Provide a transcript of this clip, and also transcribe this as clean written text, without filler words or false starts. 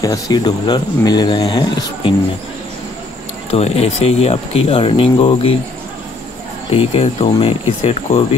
$86 मिल गए हैं स्पिन में। तो ऐसे ही आपकी अर्निंग होगी, ठीक है। तो मैं इस सेट को भी।